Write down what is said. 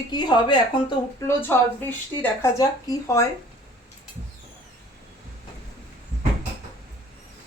কি হবে, এখন তো উঠলো ঝড় বৃষ্টি, দেখা যাক কি হয়।